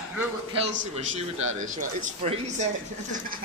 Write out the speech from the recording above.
Remember what Kelsey was? She was daddy. She was like, it's freezing.